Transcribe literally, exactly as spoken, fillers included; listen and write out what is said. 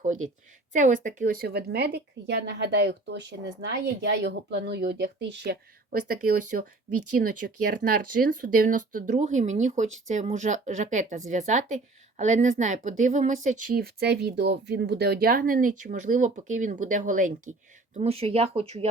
Ходять. Це ось такий ось ведмедик. Я нагадаю, хто ще не знає, я його планую одягти ще ось такий ось відтіночок Ярнарт джинсу дев'яносто другий. Мені хочеться йому жакета зв'язати, але не знаю, подивимося, чи в це відео він буде одягнений, чи, можливо, поки він буде голенький. Тому що я хочу.